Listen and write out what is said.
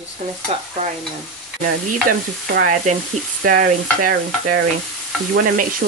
Just going to start frying them. Now leave them to fry, then keep stirring, stirring, stirring, because you want to make sure